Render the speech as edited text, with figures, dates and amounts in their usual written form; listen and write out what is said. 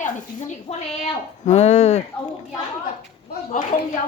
นี่กินเท่านี้ก็พอแล้ว เออ เอาเดียว เอาทงเดียว